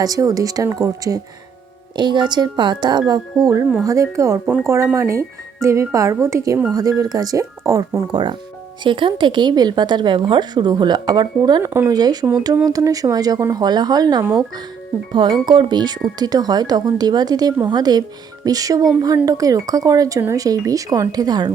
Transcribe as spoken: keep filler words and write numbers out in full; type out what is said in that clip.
গাছে অধিষ্ঠান করছে। এই গাছের পাতা বা ফুল মহাদেবকে অর্পণ করা মানে দেবী পার্বতীকে মহাদেবের কাছে অর্পণ করা। সেখান থেকেই বেলপাতার ব্যবহার শুরু হলো। আবার পুরাণ অনুযায়ী সমুদ্র মন্থনের সময় যখন হলাহল নামক ভয়ঙ্কর বিষ উত্থিত হয়, তখন দেবাদিদেব মহাদেব বিশ্বব্রহ্মাণ্ডকে রক্ষা করার জন্য সেই বিষ কণ্ঠে ধারণ।